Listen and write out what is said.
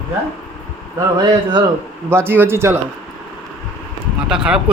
হ্যাঁ ধরো, হয়ে গেছে, ধরো, বাঁচিয়ে বাঁচিয়ে চালাও, মাথা খারাপ।